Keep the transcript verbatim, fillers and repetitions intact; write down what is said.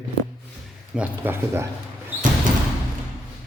Mətbəxi də.